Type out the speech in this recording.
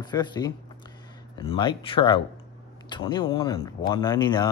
50. And Mike Trout, 21 and 199.